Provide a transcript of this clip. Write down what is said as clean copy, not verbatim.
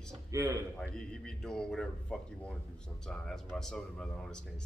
Yeah. Like he be doing whatever the fuck he want to do sometimes. That's why some of them other owners can't.